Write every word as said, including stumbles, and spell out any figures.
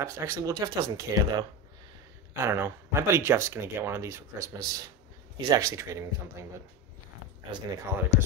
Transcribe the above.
Actually, well, Jeff doesn't care, though. I don't know. My buddy Jeff's gonna get one of these for Christmas. He's actually trading me something, but I was gonna call it a Christmas.